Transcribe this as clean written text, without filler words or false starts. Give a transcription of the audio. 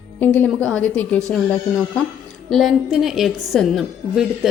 എങ്കിൽ നമുക്ക് ആദ്യത്തെ ഇക്വേഷൻ ഉണ്ടാക്കി നോക്കാം. ലെങ്ത്തിന് എക്സ് എന്നും വിഡ്ത്ത്.